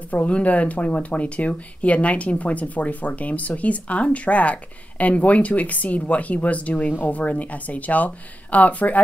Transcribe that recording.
Frolunda in 21-22. He had 19 points in 44 games, so he's on track and going to exceed what he was doing over in the SHL. For